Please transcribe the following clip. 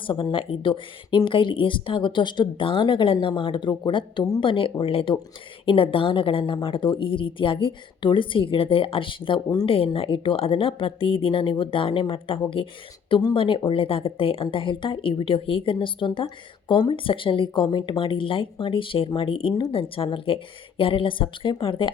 ಉಪವಾಸವನ್ನು ಇದ್ದು ನಿಮ್ಮ ಕೈಲಿ ಎಷ್ಟಾಗುತ್ತೋ ಅಷ್ಟು ದಾನಗಳನ್ನು ಮಾಡಿದ್ರೂ ಕೂಡ ತುಂಬಾ ಒಳ್ಳೆಯದು. ಇನ್ನು ದಾನಗಳನ್ನು ಮಾಡೋದು ಈ ರೀತಿಯಾಗಿ ತುಳಸಿ ಗಿಡದ ಅರಿಶಿಣದ ಉಂಡೆಯನ್ನು ಇಟ್ಟು ಅದನ್ನು ಪ್ರತಿದಿನ ನೀವು ದಾನ ಮಾಡ್ತಾ ಹೋಗಿ, ತುಂಬಾ ಒಳ್ಳೆಯದಾಗುತ್ತೆ ಅಂತ ಹೇಳ್ತಾ ಈ ವಿಡಿಯೋ ಹೇಗನ್ನಿಸ್ತು ಅಂತ ಕಾಮೆಂಟ್ ಸೆಕ್ಷನಲ್ಲಿ ಕಾಮೆಂಟ್ ಮಾಡಿ, ಲೈಕ್ ಮಾಡಿ, ಶೇರ್ ಮಾಡಿ. ಇನ್ನೂ ನನ್ನ ಚಾನಲ್ಗೆ ಯಾರೆಲ್ಲ ಸಬ್ಸ್ಕ್ರೈಬ್ ಮಾಡದೆ.